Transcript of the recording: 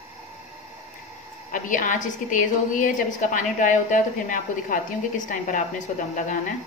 अब ये आंच इसकी तेज़ हो गई है। जब इसका पानी ड्राई होता है तो फिर मैं आपको दिखाती हूँ कि किस टाइम पर आपने इसको दम लगाना है।